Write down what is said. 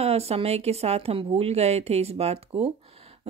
समय के साथ हम भूल गए थे इस बात को।